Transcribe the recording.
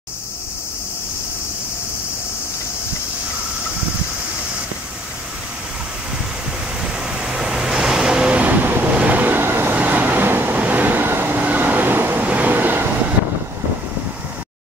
(no speech)